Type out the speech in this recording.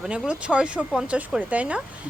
এগুলো 650 করে, তাই না?